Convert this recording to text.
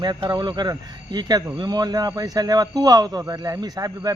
મેં તારા ઓલો કર્યો ને એ કહેતો વીમો લેવા પૈસા લેવા તું આવતો હતો, એટલે એમની સાહેબ.